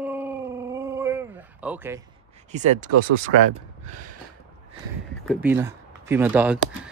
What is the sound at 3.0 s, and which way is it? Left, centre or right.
Speech, right.